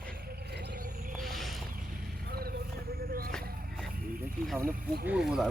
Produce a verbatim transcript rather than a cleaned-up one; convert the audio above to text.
এইটা কি সামনে পুকুর বোধ হয়।